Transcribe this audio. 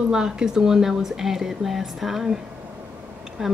Lock is the one that was added last time by